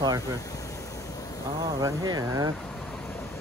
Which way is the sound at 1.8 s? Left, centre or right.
Centre.